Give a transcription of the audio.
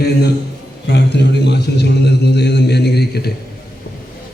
എന്ന പ്രാർത്ഥനയോടെയും ആശംസയോടും നിർത്തുന്നത്. ദൈവം നമ്മെ അനുഗ്രഹിക്കട്ടെ.